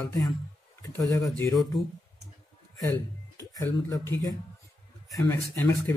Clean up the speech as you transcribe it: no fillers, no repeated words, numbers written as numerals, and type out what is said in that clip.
हैं हम, कितना हो जाएगा 0 टू एल, तो एल मतलब ठीक है MX, MX के।